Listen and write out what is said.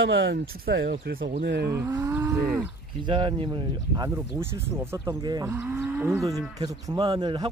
만 축사예요. 그래서 오늘 네, 기자님을 안으로 모실 수가 없었던 게 오늘도 지금 계속 분만을 하고.